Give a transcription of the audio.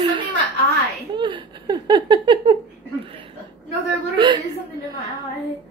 Something in my eye. No, there literally is something in my eye.